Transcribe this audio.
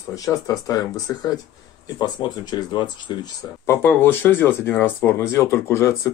Сейчас оставим высыхать и посмотрим через 24 часа. Попробовал еще сделать один раствор, но сделал только уже.